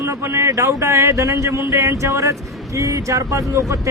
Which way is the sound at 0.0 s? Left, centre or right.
Right.